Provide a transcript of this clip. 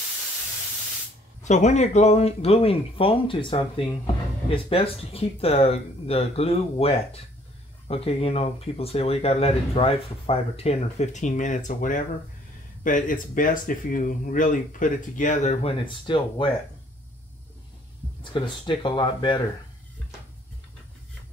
So when you're gluing foam to something, it's best to keep the glue wet. Okay, you know, people say, well, you got to let it dry for 5 or 10 or 15 minutes or whatever. But it's best if you really put it together when it's still wet. It's going to stick a lot better.